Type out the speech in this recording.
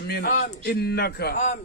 Innaka.